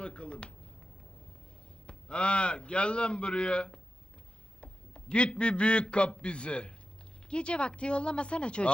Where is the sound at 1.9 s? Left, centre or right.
Left.